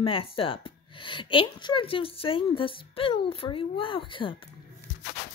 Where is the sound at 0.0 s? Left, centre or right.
Left.